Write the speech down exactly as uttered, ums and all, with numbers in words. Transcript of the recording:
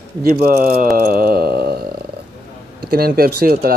جيب آه، اثنين بيبسي وثلاثة.